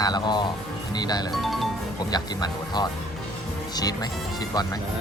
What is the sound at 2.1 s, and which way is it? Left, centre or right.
Speech, centre.